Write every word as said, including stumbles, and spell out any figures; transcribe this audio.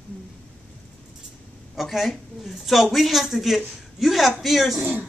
Okay? So we have to get, you have fears.